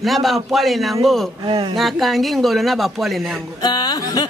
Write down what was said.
Na bapoils nango, nakangi ngolo na bapoils nango.